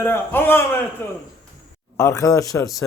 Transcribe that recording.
Allah'a emanet olun. Arkadaşlar.